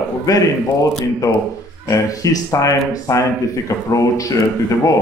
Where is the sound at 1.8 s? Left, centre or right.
Left.